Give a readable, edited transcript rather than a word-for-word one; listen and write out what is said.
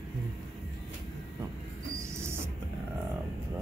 Stop.